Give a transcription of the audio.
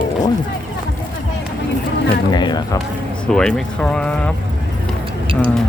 เป็นไงล่ะครับ สวยไหมครับ